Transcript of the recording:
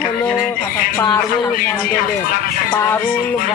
হলো পারুল মণ্ডলের। পারুল।